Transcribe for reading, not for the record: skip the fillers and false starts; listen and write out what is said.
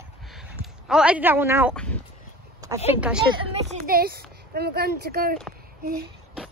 I'll edit that one out. I think I should. If misses this, then we're going to go.